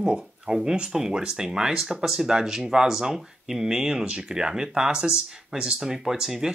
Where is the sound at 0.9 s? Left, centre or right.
Centre.